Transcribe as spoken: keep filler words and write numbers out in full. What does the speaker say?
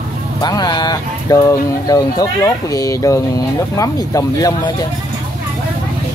Bán đường đường thốt lốt gì, đường nước mắm gì tùm lum hết chứ.